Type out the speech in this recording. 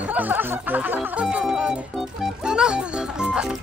누나.